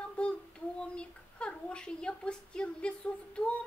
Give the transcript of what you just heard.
Был домик хороший, я пустил лису в дом.